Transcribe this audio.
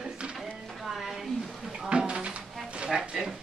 Is my Tactic.